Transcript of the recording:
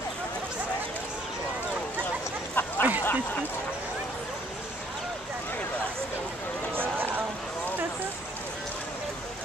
Wow.